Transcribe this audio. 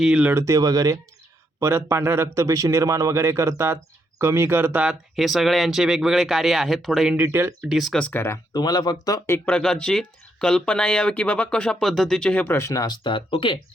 लढते वगैरे. परत पांढऱ्या रक्तपेशी निर्माण वगैरे करतात, कमी करतात. हे सगळे यांचे वेगवेगळे कार्य आहेत. थोडं in detail discuss करा. तुम्हाला फक्त एक प्रकारची कल्पना यावी की बाबा कशा पद्धतीचे हे प्रश्न असतात. ओके.